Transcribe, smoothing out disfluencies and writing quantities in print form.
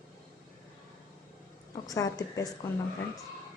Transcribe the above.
ఒకసారి తిప్పేసుకుందాం ఫ్రెండ్స్.